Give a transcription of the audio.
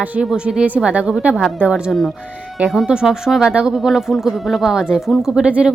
পাশেই বসিয়ে দিয়েছি বাঁধাকপিটা ভাপ দেওয়ার জন্য। এখন তো সবসময় বাঁধাকপি বলো ফুলকপি বলো পাওয়া যায়। ফুলকপিটা যেরকম।